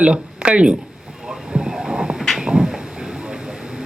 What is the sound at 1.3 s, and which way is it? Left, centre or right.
Train, centre.